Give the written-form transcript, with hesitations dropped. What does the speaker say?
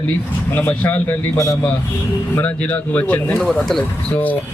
మన మషాల్ ర్యాలీ మన జిల్లాకు వచ్చింది. సో.